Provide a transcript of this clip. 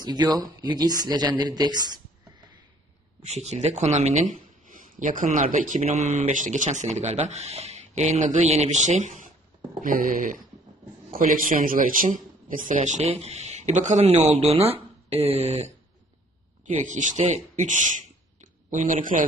Yu-Gi-Oh! Yugi's Legendary Decks. Bu şekilde Konami'nin yakınlarda 2015'te, geçen seneydi galiba, yayınladığı yeni bir şey. Koleksiyoncular için desteler şeyi. Bir bakalım ne olduğuna. Diyor ki işte 3 oyunların kralı.